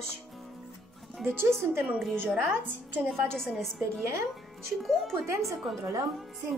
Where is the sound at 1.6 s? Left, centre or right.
Right.